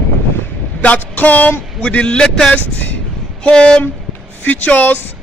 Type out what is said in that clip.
That come with the latest home features.